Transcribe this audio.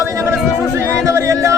ഞങ്ങളെ ശുശ്രൂഷ ചെയ്യുന്നവരെ.